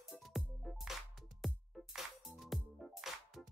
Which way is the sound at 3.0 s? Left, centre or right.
Centre.